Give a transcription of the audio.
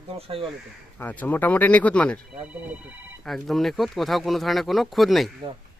একদম সাইওয়াল এটা। আচ্ছা, মোটামুটি নিখুঁত মানের? একদম নিখুঁত। একদম নিখুঁত, কোথাও কোনো ধরনের কোনো খুঁত নেই। না।